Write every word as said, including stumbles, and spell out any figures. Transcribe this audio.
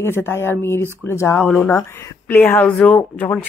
গেছে, তাই আর মেয়ের স্কুলে যাওয়া হলো না। প্লে হাউসেও যখন।